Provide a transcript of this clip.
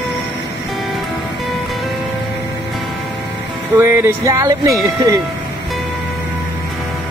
Wih, nyalip nih.